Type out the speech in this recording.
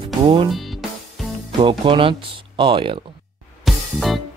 Spoon coconut oil.